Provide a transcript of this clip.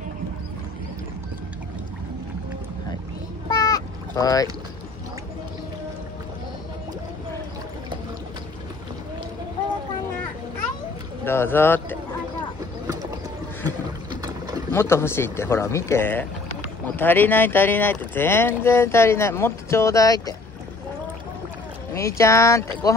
はい。はい。どうぞって。もっと欲しいって、ほら見て。もう足りない足りないって、全然足りない。もっとちょうだいって。みーちゃんって、ご飯。